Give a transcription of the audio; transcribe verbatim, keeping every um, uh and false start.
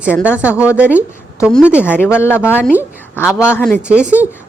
చంద్ర సహోదరి, తొమ్మిది హరివల్లభాని ఆవాహన చేసి.